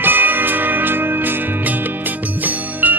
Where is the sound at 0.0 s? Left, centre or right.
Right.